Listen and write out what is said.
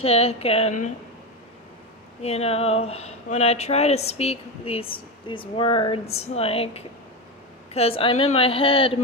And, you know, when I try to speak these words, like, because I'm in my head.